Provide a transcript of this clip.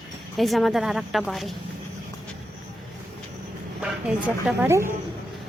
এই যে আমাদের আর একটা বাড়ি, এই যে একটা বাড়ি।